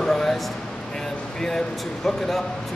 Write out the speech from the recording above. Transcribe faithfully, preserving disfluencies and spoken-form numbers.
And being able to hook it up to